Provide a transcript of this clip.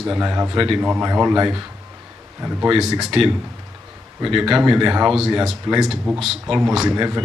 Than I have read in all my whole life. And the boy is 16. When you come in the house, he has placed books almost in every